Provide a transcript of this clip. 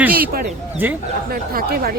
এই পারে? জি। আপনার থাকে বাড়ি?